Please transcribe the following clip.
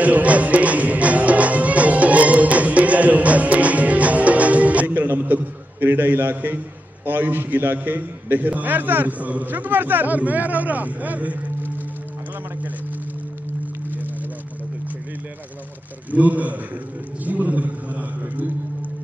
ಮತ್ತು ಕ್ರೀಡಾ ಇಲಾಖೆ, ಆಯುಷ್ ಇಲಾಖೆ, ನೆಹರು. ಯೋಗ ಜೀವನದ ವಿಧಾನ ಆಗಬೇಕು.